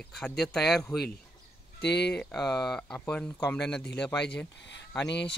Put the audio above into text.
खाद्य तयार होईल ते आपण कोंबड्यांना दिलं पाहिजे. आणि.